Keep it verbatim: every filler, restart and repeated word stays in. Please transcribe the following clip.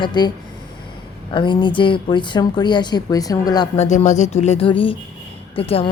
সাথে আমি নিজে পরিশ্রম করি আর সেই পরিশ্রমগুলো আপনাদের মাঝে তুলে ধরি। তো কেমন।